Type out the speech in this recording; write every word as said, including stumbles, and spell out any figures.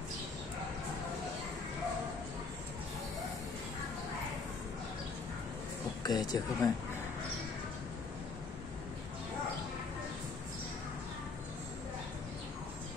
Ok chưa các bạn?